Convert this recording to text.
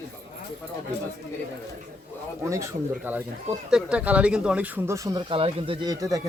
অনেক সুন্দর কালার কিন্তু, প্রত্যেকটা কালারই কিন্তু অনেক সুন্দর সুন্দর কালার কিন্তু। যে এটা দেখেন।